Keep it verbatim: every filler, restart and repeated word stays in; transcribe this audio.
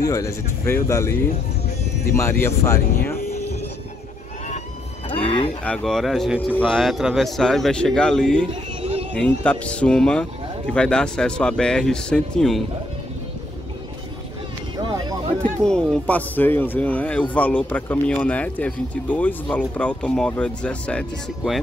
E olha, a gente veio dali de Maria Farinha e agora a gente vai atravessar e vai chegar ali em Itapissuma, que vai dar acesso à B R cento e um. É tipo um passeiozinho, né? O valor para caminhonete é vinte e dois, o valor para automóvel é dezessete e cinquenta.